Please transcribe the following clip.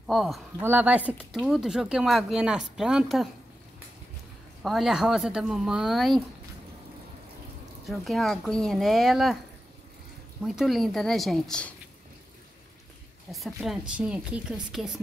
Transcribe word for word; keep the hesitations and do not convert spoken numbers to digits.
Ó, vou lavar isso aqui tudo. Joguei uma aguinha nas plantas. Olha a rosa da mamãe. Joguei uma aguinha nela. Muito linda, né, gente? Essa plantinha aqui que eu esqueço.